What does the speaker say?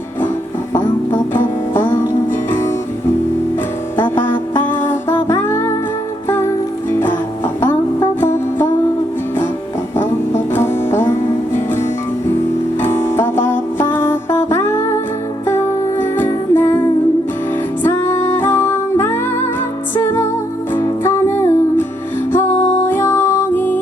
빠빠빠빠빠 빠빠빠빠빠빠 빠빠빠빠빠빠 빠빠빠빠빠 난 사랑받지 못하는 허영이.